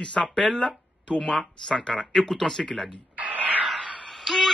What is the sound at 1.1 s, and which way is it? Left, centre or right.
Speech, left.